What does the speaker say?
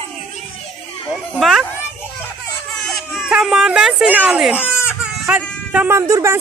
Bak. Tamam, ben seni alayım. Hadi, tamam dur ben.